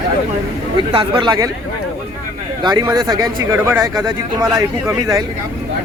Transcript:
एक तासभर लागेल. गाडीमध्ये सगळ्यांची गडबड आहे, कदाचित तुम्हाला ऐकू कमी जाईल.